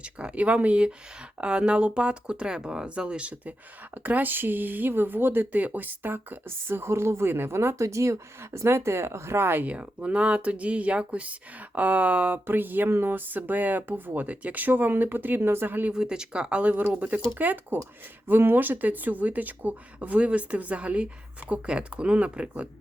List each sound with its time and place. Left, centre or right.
0.0 s speech: centre; by 9.6 s right
9.6 s speech: right
15.9 s speech: centre